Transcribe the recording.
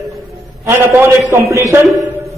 And upon its completion,